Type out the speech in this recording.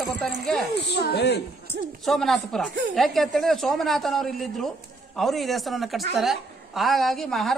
ಗೊತ್ತಾ ನಿಮ್ಗೆ? ಸೋಮನಾಥಪುರ. ಯಾಕೆ ಅಂತ ಹೇಳಿದ್ರೆ ಸೋಮನಾಥನವರು ಇಲ್ಲಿದ್ರು, ಅವರು ಈ ದೇವಸ್ಥಾನವನ್ನು ಕಟ್ಟಿಸ್ತಾರೆ. ಹಾಗಾಗಿ.